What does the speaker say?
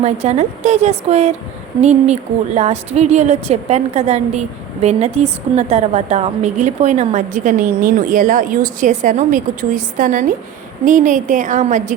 My channel Teja square. నేను మీకు last వీడియోలో చెప్పాను కదండి, వెన్న తీసుకున్న తర్వాత మిగిలిపోయిన మజ్జిగని నేను ఎలా యూస్ చేశానో మీకు చూపిస్తానని. నేనైతే ఆ మజ్జిగ.